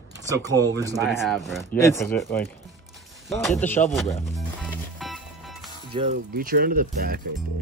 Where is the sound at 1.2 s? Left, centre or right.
Centre.